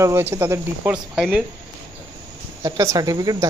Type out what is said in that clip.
রয়েছে তাদের ডিভোর্স ফাইলের একটা সার্টিফিকেট।